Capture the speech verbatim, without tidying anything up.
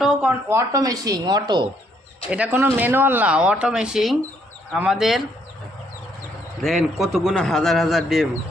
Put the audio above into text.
Auto machine, auto, এটা কোনো manual না, অটো মেশিন আমাদের। দেখেন কতগুলো হাজার হাজার ডিম।